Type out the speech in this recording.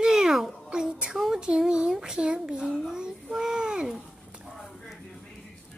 Now, I told you you can't be my friend.